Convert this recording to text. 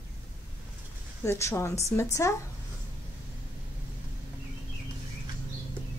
The transmitter.